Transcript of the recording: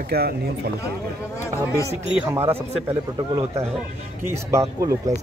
क्या नियम फॉलो किए गए? बेसिकली हमारा सबसे पहले प्रोटोकॉल होता है कि इस बाघ को लोकलाइज।